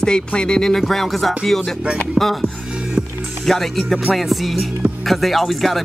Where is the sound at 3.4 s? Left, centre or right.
Centre.